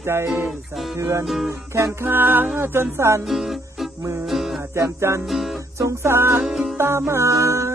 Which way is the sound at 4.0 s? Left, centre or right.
Right.